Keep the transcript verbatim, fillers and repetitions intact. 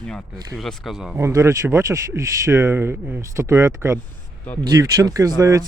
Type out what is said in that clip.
Зняти, ти вже сказав. Вон, до речі, бачиш, іще е, статуетка дівчинки, здається.